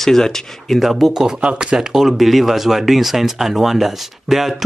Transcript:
Says that in the book of Acts that all believers were doing signs and wonders. There are two